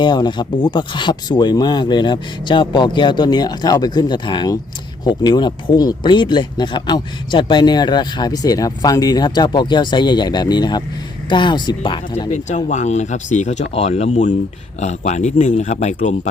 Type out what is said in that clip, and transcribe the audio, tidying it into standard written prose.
วนะครับอู้ประคาบสวยมากเลยนะครับ เจ้าปอแก้วต้นนี้ถ้าเอาไปขึ้นกระถาง 6 นิ้วนะพุ่งปรี๊ดเลยนะครับ เอาจัดไปในราคาพิเศษนะครับ ฟังดีนะครับ เจ้าปอแก้วไซส์ใหญ่ ๆ แบบนี้นะครับ 90 บาทเท่านั้นจะเป็นเจ้าวังนะครับ สีเขาจะอ่อนละมุนกว่านิดนึงนะครับ ใบกลม